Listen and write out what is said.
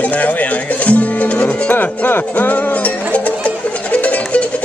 Now.